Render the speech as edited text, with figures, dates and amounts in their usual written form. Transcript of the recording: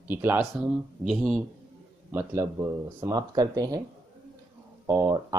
की क्लास हम यहीं मतलब समाप्त करते हैं और।